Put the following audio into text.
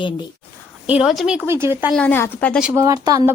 ఈ రోజు మీకు మీ జీవితంలోనే అతిపెద్ద శుభవార్త.